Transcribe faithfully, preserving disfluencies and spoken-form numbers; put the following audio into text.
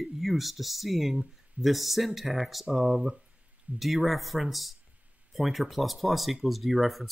Used to seeing this syntax of dereference pointer plus plus equals dereference.